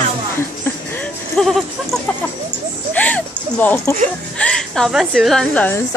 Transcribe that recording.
冇，蠟筆小新上身。